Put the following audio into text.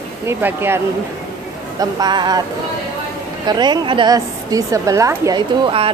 Ini bagian tempat kering ada di sebelah, yaitu.